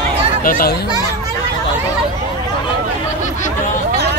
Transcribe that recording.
Từ từ nhé.